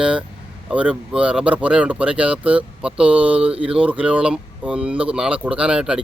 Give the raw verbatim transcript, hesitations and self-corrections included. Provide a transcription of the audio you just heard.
ഒരു റബ്ബർ പുരയുണ്ട്. പുരയ്ക്കകത്ത് പത്ത് ഇരുന്നൂറ് കിലോളം ഇന്ന് നാളെ കൊടുക്കാനായിട്ട് അടി.